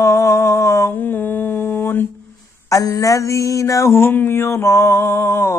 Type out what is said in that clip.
الذين هم يراءون.